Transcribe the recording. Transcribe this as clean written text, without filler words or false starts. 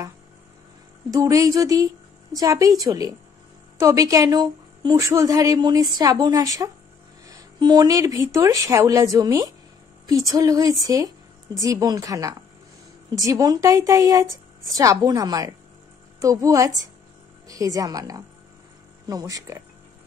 দূরেই যদি যাবেই চলে, তবে কেন মুষলধারে মনে শ্রাবণ আসা? মনের ভিতর শ্যাওলা জমে পিছল হয়েছে জীবনখানা। জীবনটাই তাই আজ শ্রাবণ আমার, তবু আজ ভেজা মানা। নমস্কার।